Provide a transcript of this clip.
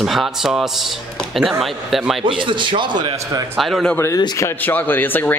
Some hot sauce, and that might be it. What's the chocolate aspect? I don't know, but it is kind of chocolatey. It's like